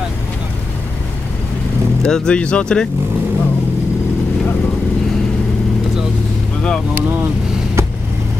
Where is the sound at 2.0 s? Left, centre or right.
Centre.